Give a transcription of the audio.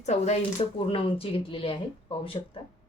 14 inch पूर्ण उंची घेतलेली आहे, पाहू शकता.